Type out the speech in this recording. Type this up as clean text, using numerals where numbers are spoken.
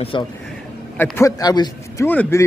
Myself. I was doing a video.